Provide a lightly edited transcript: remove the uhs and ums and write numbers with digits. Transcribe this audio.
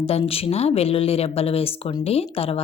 దంచిన వెల్లుల్లి రెబ్బలు వేసుకోండి. తర్వాత.